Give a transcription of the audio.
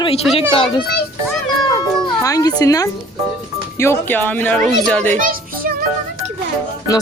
Ve içecek de aldı. Hangisinden? Yok ya Minerva, o güzel değil. Hiçbir şey anlamadım ki ben.